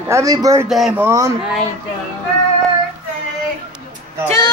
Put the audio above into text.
Happy birthday, Mom. Happy birthday. To.